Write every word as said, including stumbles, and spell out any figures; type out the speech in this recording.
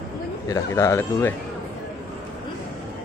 Ya udah, kita lihat dulu ya.